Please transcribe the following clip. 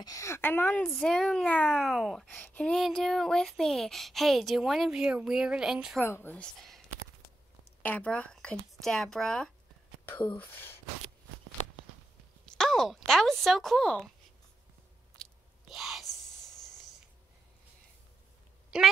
I'm on Zoom now. You need to do it with me. Hey, do one of your weird intros. Abracadabra, poof. Oh, that was so cool. Yes. My